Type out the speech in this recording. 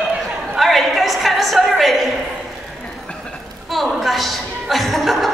All right, you guys kind of sort of ready. Oh, gosh.